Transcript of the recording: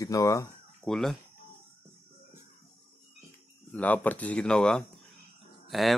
कितना होगा, कुल लाभ प्रतिशत कितना होगा?